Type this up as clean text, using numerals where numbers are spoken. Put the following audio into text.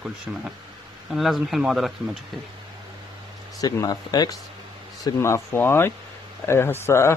كل شيء معك. أنا لازم نحل معادلات المجاهيل، sigma F X، sigma F Y. هسا.